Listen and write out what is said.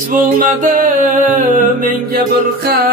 Bo'lmadi menga bir.